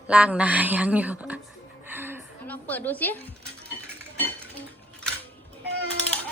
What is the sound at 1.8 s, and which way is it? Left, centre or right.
Chuckle, centre.